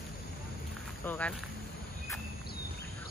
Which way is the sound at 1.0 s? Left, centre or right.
Centre.